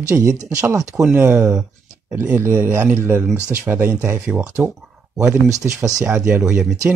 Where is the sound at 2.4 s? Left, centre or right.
Right.